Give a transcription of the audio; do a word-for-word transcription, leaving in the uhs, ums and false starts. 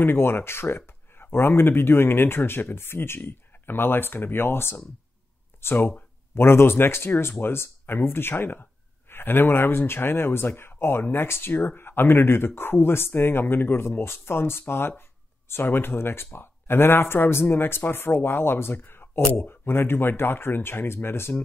Gonna go on a trip, or I'm gonna be doing an internship in Fiji, and my life's gonna be awesome. So one of those next years was I moved to China. And then when I was in China, it was like, oh, next year, I'm gonna do the coolest thing. I'm gonna go to the most fun spot. So I went to the next spot. And then after I was in the next spot for a while, I was like, oh, when I do my doctorate in Chinese medicine,